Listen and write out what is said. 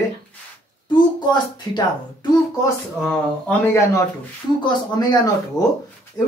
2 cos theta हो, 2 कस omega not हो, 2 कस omega not हो।